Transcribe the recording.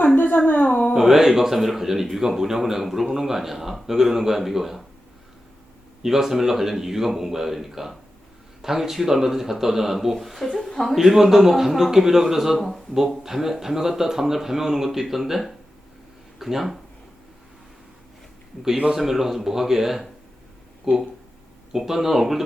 안 되잖아요. 왜 2박 3일을 가려는 이유가 뭐냐고 내가 물어보는 거 아니야. 왜 그러는 거야, 미호야? 2박 3일로 가려는 이유가 뭔 거야, 그러니까. 당일치기도 얼마든지 갔다 오잖아. 뭐 제주도 당일치기 일본도 뭐 갔다 온 밤도깨비라 그래서 뭐 밤에 갔다 다음날 밤에 오는 것도 있던데? 그냥? 그러니까 2박 3일로 가서 뭐 하게? 그 오빠 난 얼굴도.